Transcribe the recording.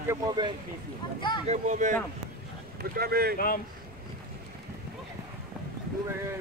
Keep moving. Keep moving. We're coming. Come. Moving.